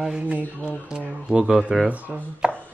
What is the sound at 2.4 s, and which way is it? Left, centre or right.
Chopping, centre.